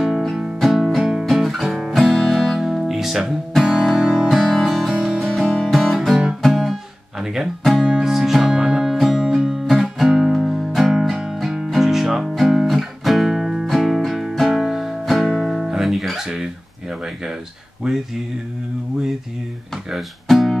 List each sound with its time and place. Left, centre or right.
0.3 s music: centre
0.6 s music: centre
2.1 s music: centre
4.1 s music: centre
5.9 s music: centre
6.5 s guitar: centre
7.9 s music: centre
14.3 s guitar: centre
17.8 s a sound: centre
19.9 s music: centre